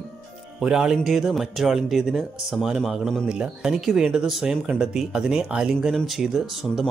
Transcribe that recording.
ഒരാളിന്റേത് മറ്റൊരാളിന്റേതിന് സമാനമാകണമെന്നില്ല. തനിക്ക് വേണ്ടത് സ്വയം കണ്ടെത്തി അതിനെ ആലിംഗനം ചെയ്ത് സ്വന്തം.